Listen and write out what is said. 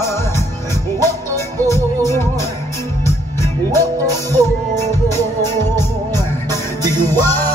Oh, oh, oh. Oh, oh, oh.